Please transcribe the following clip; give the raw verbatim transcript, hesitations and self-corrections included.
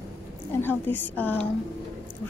And have this um,